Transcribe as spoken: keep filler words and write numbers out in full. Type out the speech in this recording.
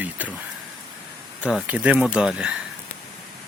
Вітру. Так, ідемо далі.